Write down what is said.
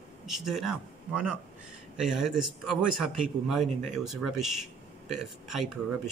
You should do it now. Why not? You know, I've always had people moaning that it was a rubbish bit of paper, a rubbish.